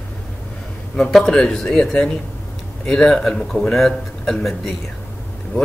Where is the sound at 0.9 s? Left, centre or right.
Centre.